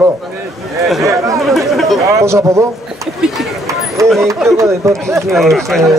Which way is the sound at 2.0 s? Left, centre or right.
Right.